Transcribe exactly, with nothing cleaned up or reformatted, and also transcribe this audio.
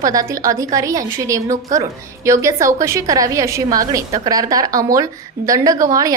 पदातील अधिकारी यांची नेमणूक करून योग्य चौकशी करावी, अशी मागणी तक्रारदार अमोल दंडगव्हाळ.